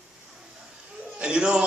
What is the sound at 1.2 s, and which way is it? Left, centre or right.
Speech, centre.